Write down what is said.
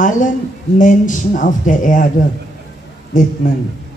Allen Menschen auf der Erde widmen.